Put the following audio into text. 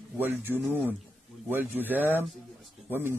والجنون والجذام ومن.